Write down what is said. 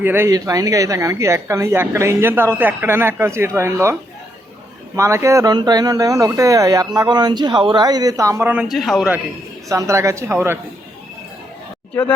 ఇలా ఈ ట్రైన్కి అయితే కనుక ఎక్కడ ఇంజిన్ తర్వాత ఎక్కడైనా ఎక్కవచ్చు ఈ ట్రైన్లో. మనకి రెండు ట్రైన్లు ఉంటాయి. ఒకటి ఎర్నాకుళం నుంచి హౌరా, ఇది తాంబరం నుంచి హౌరాకి, సంత్రాగచ్చి హౌరాకి.